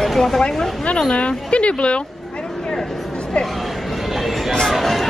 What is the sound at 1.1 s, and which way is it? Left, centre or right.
Speech, left.